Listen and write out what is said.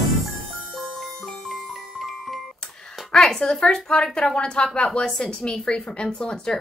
All right, so the first product that I want to talk about was sent to me free from Influenster.